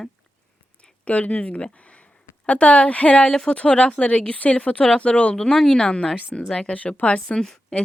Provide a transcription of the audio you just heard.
Gördüğünüz gibi. Hatta Hera'yla fotoğrafları, Güsel'i fotoğrafları olduğundan yine anlarsınız arkadaşlar. Pars'ın.